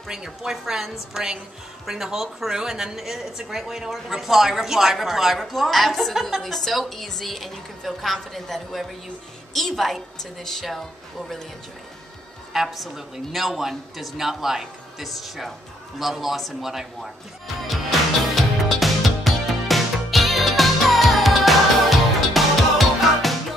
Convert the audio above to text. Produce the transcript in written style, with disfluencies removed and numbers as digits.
Bring your boyfriends, bring the whole crew, and then it's a great way to organize. Reply, reply, reply, reply. Absolutely. So easy, and you can feel confident that whoever you Evite to this show will really enjoy it. Absolutely. No one does not like this show, Love, Loss, and What I Wore.